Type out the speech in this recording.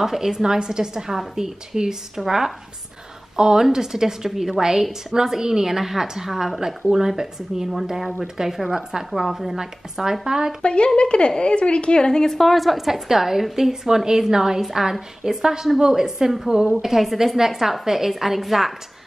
It is nicer just to have the two straps on just to distribute the weight. When I was at uni and I had to have like all my books with me in one day, I would go for a rucksack rather than like a side bag. But yeah, look at it, it is really cute. And I think as far as rucksacks go, this one is nice and it's fashionable, it's simple. Okay, so this next outfit is an exact